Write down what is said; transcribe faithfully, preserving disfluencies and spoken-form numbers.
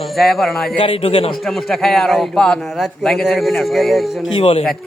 যায় পারে না, গাড়ি ঢোকে না। মুষ্টা মুষ্টা খায় আর পা ভেঙে চলে বিনাশ হয়ে। কি বলে? রাত।